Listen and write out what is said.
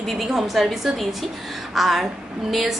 দিদিকে হোম সার্ভিসও দিয়েছি। আর নেলস।